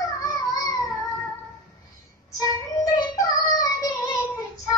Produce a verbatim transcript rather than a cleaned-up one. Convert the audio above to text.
Chandrika देख।